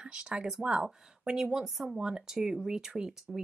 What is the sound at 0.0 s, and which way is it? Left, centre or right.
Speech, right.